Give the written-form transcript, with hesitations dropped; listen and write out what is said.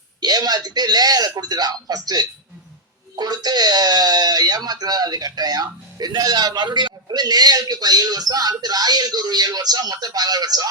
ஏமாத்திட்டு லேயால கொடுத்துட்டான். ஃபர்ஸ்ட் கொடுத்து ஏமாத்துறது அது கட்டாயம். ரெண்டாவது மறுபடியும் வந்து லேயாளுக்கு 7 வருஷம், அடுத்து ராகேலுக்கு ஒரு 7 வருஷம், மொத்தம் 14 வருஷம்.